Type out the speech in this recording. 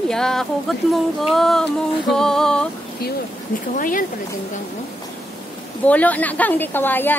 Ya, hugot munggo, munggo. Pure. May kawayan pala dyan, gang, oh. Bolo na gang di kawayan.